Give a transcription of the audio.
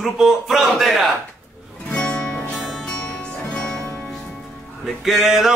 Grupo Frontera. Le queda.